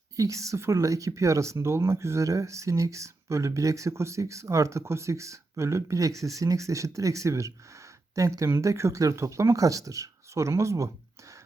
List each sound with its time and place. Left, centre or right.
0.2 s speech: right